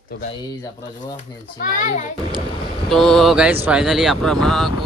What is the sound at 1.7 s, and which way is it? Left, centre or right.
Speech, left.